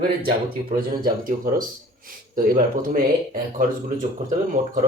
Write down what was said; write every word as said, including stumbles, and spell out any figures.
এবারে যাবতীয় প্রয়োজনীয় যাবতীয় খরচ। তো এবার প্রথমে খরচগুলো যোগ করতে হবে। মোট খরচ।